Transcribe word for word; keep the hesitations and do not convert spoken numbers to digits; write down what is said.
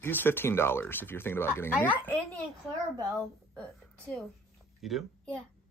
He's fifteen dollars if you're thinking about getting him. I got Andy and Clarabelle uh, too. You do? Yeah.